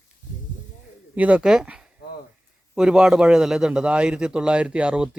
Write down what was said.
ഇതൊക്കെ ഒരുപാട് പഴയതല്ല. ഇതുണ്ട് 1960.